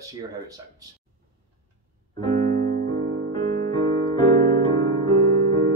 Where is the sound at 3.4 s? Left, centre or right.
Right.